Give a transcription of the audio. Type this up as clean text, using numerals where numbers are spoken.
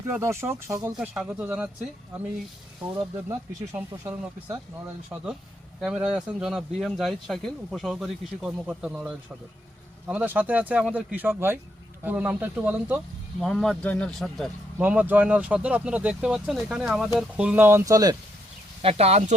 প্রিয় দর্শক, সকলকে স্বাগত জানাচ্ছি। আমি সৌরভ দেবনাথ, কৃষি সম্প্রসারণ অফিসার, নড়াইল সদর। ক্যামেরায় আছেন জনাব BM Zahid Shakil, উপসহকারী কৃষি কর্মকর্তা, নড়াইল সদর। আমাদের সাথে আছে আমাদের কৃষক ভাই, পুরো নামটা একটু বলেন তো। মোহাম্মদ জয়নাল সর্দার। মোহাম্মদ জয়নাল সর্দার। আপনারা দেখতে পাচ্ছেন এখানে আমাদের খুলনা অঞ্চলের একটা আঞ্চলিক।